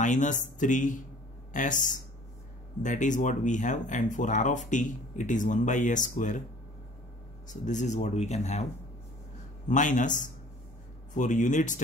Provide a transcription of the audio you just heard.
Minus 3s, that is what we have, and for r of t it is 1 by s square. So this is what we can have, minus for unit step.